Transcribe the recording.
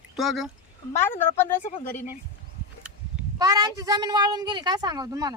तो का? माझं नवरा 15 दिवसापासून घरी नाही. पार आमची जमीन वाळून गेली, काय सांगाव तुम्हाला.